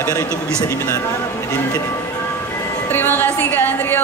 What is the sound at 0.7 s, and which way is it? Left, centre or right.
Speech, left.